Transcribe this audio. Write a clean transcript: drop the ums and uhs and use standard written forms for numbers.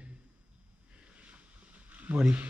Buddy.